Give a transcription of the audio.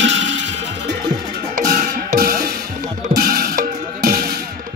(no speech)